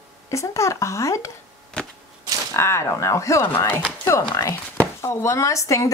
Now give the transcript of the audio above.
Isn't that odd? I don't know. Who am I? Who am I? Oh, one last thing.